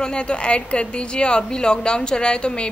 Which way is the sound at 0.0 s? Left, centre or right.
Centre.